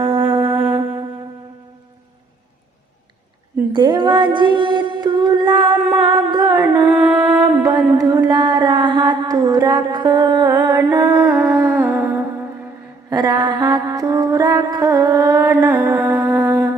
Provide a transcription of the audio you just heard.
देवाजी तुला मागण, बंधूला राहा तू राखण, राहा तू राखण.